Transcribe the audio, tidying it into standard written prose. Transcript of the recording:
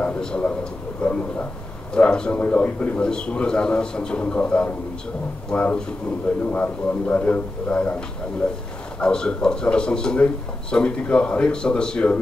हामीले सल्लाह गर्नुहोला। र हामीसँग मैले अघि पनि भने 16 जना संशोधनकर्ताहरू हुनुहुन्छ, उहाँहरू छुट्नु हुँदैन, उहाँहरूको अनिवार्य राय हामीलाई आवश्यक पर्छ। र सँगसँगै समितिका हरेक सदस्यहरू।